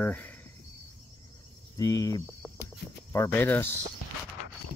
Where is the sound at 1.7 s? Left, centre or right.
Centre.